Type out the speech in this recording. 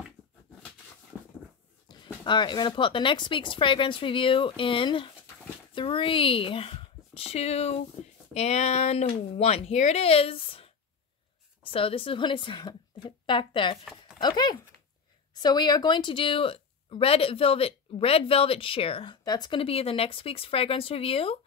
All right, we're going to pull out the next week's fragrance review in 3, 2, and 1. Here it is. So this is what it's back there. Okay, so we are going to do Red Velvet Sheer. That's going to be the next week's fragrance review.